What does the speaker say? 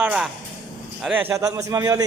Are, shoutout mo si Ma'am Yoli.